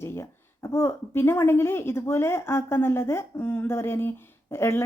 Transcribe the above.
ചെയ്യുക. അപ്പോൾ പിന്നെ വേണമെങ്കിൽ ഇതുപോലെ ആക്കാൻ നല്ലത് എന്താ പറയുക, ഇനി എള്ള.